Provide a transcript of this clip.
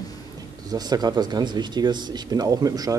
Du sagst da gerade was ganz Wichtiges. Ich bin auch mit dem Schal.